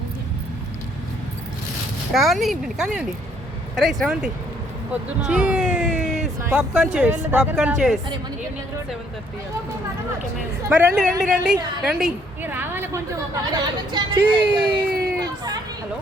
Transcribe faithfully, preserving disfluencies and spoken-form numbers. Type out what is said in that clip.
కానీ కానివ్వండి. అరే శ్రవంతి. పొద్దున. Cheese, popcorn cheese, popcorn cheese. Evening seven thirty. మరి రండి, రండి, రండి, రండి. రావాలి కొంచెం. చీజ్. హలో.